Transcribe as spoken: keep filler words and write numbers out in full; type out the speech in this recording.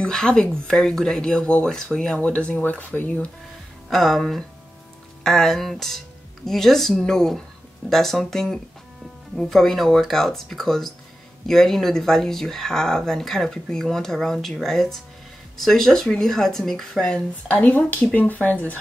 You have a very good idea of what works for you and what doesn't work for you. Um, and you just know that something will probably not work out because you already know the values you have and the kind of people you want around you, right? So it's just really hard to make friends, and even keeping friends is